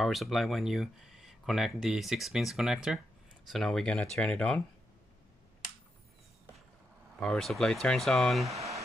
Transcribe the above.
Power supply when you connect the 6 pins connector. So now we're gonna turn it on. Power supply turns on.